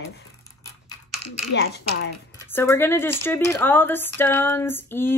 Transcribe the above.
Yeah, it's 5. So we're gonna distribute all the stones